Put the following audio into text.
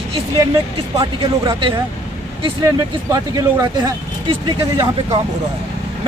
इस लेन में किस पार्टी के लोग रहते हैं, इस लेन में किस पार्टी के लोग रहते हैं, इस तरीके से यहाँ पे काम हो रहा है।